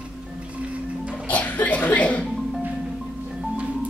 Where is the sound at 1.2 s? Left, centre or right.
Left.